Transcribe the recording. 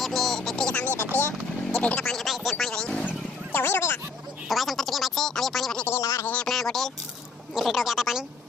अपने फैक्ट्री के सामने ये फैक्ट्री है, ये फिल्टर का पानी आता है, इससे हम पानी भरेंगे। क्या वहीं रुकेगा? तो गाइस हम उतर चुके हैं बाइक से, अब ये पानी भरने के लिए लगा रहे हैं अपना बोतल। ये फिल्टर होके आता है पानी।